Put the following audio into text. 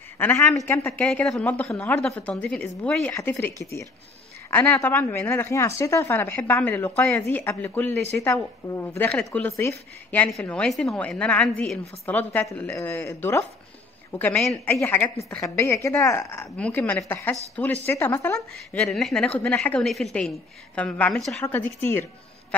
أنا هعمل كام تكايه كده في المطبخ النهارده في التنظيف الأسبوعي، هتفرق كتير. أنا طبعا بما اننا داخلين على الشتاء فأنا بحب اعمل الوقاية دي قبل كل شتاء وفي دخلة كل صيف، يعني في المواسم. هو ان أنا عندي المفصلات بتاعه الظرف، وكمان اي حاجات مستخبيه كده ممكن ما نفتحهاش طول الشتاء مثلا، غير ان إحنا ناخد منها حاجة ونقفل تاني، فما بعملش الحركة دي كتير.